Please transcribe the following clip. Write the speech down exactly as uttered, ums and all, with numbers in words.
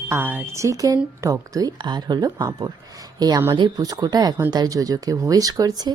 আর chicken, টক দই আর হলো পাঁপড়। এই আমাদের পুচকোটা এখন তার জোজোকে উইশ করছে।